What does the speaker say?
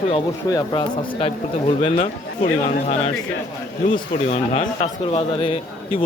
অবশ্যই আপনারা সাবস্ক্রাইব করতে ভুলবেন না। পরিমাণ ধান আসছে, হিউজ পরিমাণ ধান। আজকের বাজারে কি।